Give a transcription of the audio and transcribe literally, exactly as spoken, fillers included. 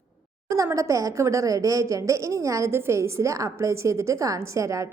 അപ്പോൾ നമ്മുടെ പാക്ക് ഇവിടെ റെഡി ആയിട്ടുണ്ട്. ഇനി ഞാനിത് ഫേസിൽ അപ്ലൈ ചെയ്തിട്ട് കാണിച്ചു തരാം.